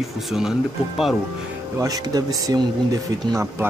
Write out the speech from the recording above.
Funcionando, depois parou. Eu acho que deve ser algum defeito na placa.